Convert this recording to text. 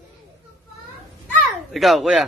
Ikaw, kuya.